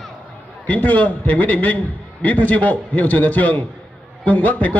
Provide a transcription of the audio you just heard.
Kính thưa thầy Nguyễn Đình Minh, bí thư chi bộ, hiệu trưởng nhà trường cùng các thầy cô.